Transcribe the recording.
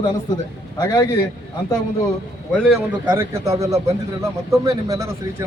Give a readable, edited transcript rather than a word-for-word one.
ಅನಿಸ್ತದೆ. ಹಾಗಾಗಿ ಅಂತ ಒಂದು ಒಳ್ಳೆಯ ಒಂದು ಕಾರ್ಯಕ್ಕೆ ತಾವೆಲ್ಲ ಬಂದಿದ್ರಲ್ಲ, ಮತ್ತೊಮ್ಮೆ ನಿಮ್ಮೆಲ್ಲರ ಶ್ರೀ.